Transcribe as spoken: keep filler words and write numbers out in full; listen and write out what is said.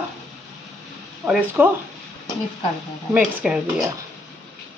और इसको मिक्स कर दिया। मिक्स कर दिया।